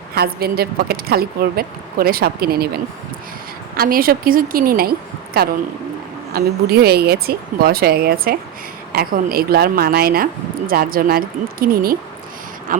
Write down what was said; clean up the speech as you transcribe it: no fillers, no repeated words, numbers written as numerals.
হাজবেন্ডের পকেট খালি করবেন, করে সব কিনে নেবেন। আমি এসব কিছু কিনি নাই, কারণ আমি বুড়ি হয়ে গেছি, বয়স হয়ে গেছে, এখন এগুলো আর মানায় না, যার জন্য আর কিনিনি।